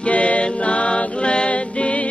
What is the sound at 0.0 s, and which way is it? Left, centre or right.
Music, left.